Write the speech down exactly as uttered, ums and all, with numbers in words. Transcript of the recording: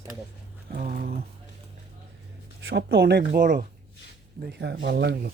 ও, শপটা অনেক বড়, দেখে ভালো লাগলো।